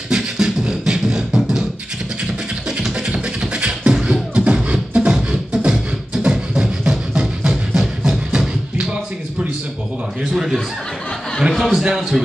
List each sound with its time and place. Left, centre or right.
0.1 s beatboxing: centre
2.9 s beatboxing: centre
11.5 s a man's voice: centre